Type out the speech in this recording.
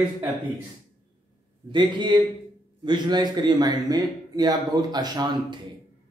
Appease. देखिए, visualise करिए mind में कि आप बहुत अशांत थे।